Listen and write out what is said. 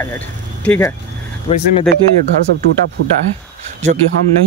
ठीक है। वैसे में देखिए ये घर सब टूटा फूटा है, जो कि हम नहीं।